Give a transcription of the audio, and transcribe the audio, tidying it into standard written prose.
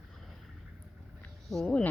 โอ้